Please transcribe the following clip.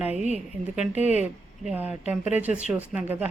ఎందుకంటే టెంపరేచర్స్ చూస్తున్నాం కదా.